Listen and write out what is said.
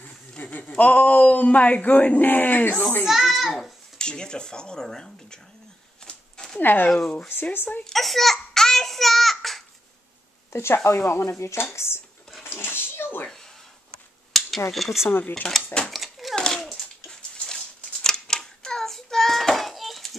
Oh my goodness. Should you have to follow it around to drive it? No. Seriously? The truck. Oh, you want one of your trucks? Sure. Here, I can put some of your trucks there.